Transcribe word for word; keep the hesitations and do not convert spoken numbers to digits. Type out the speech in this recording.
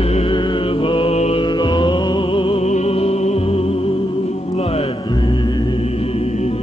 The love light.